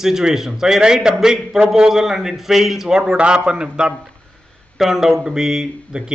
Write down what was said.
Situations. I write a big proposal and it fails. What would happen if that turned out to be the case?